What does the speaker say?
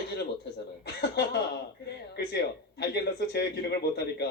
지를 못하잖아요. 아, 그래요. 글쎄요. 달걀로서 제 기능을 못하니까.